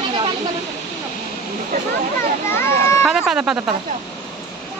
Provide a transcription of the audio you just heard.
పద పద పద పద.